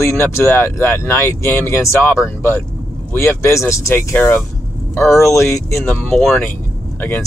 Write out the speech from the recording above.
Leading up to that night game against Auburn, but we have business to take care of early in the morning against.